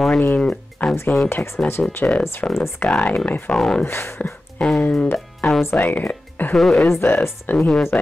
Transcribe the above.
Morning, I was getting text messages from this guy on my phone, and I was like, who is this? And he was like,